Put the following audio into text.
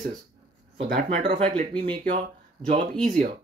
For that matter of fact, let me make your job easier.